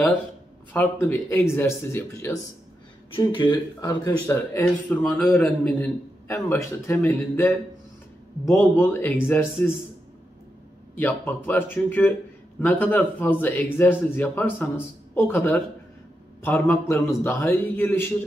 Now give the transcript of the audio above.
Farklı bir egzersiz yapacağız. Çünkü arkadaşlar enstrüman öğrenmenin en başta temelinde bol bol egzersiz yapmak var. Çünkü ne kadar fazla egzersiz yaparsanız o kadar parmaklarınız daha iyi gelişir.